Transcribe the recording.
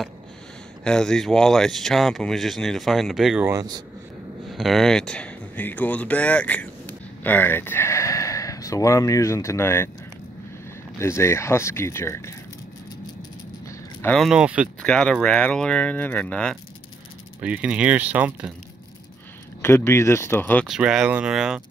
Have these walleyes chomping, we just need to find the bigger ones. Alright, he goes back. Alright, so what I'm using tonight is a Huskee jerk. I don't know if it's got a rattler in it or not, but you can hear something. Could be this the hooks rattling around.